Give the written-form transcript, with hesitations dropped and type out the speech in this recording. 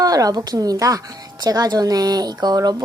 러브킹입니다. 제가 전에 이거.